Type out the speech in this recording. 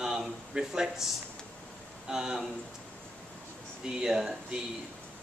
Reflects the